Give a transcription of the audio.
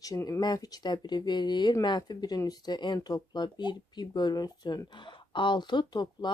2-də 1-i verir. Mənfi 1-in üstə n topla 1 pi bölünsün 6 topla.